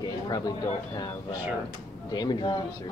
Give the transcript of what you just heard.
You probably don't have damage reducers.